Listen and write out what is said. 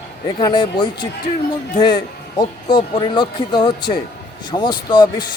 এখানে বৈচিত্র্যের মধ্যে ঐক্য পরিলক্ষিত হচ্ছে। সমস্ত বিশ্ব।